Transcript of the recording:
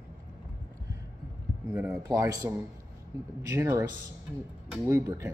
I'm going to apply some generous lubricant.